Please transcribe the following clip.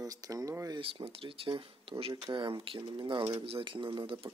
Остальное, и смотрите, тоже КМки. Номиналы обязательно надо.